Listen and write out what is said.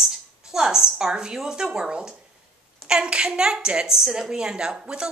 Plus our view of the world and connect it so that we end up with a